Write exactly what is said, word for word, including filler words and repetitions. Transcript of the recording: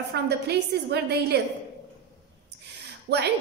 From the places where they live. وعند.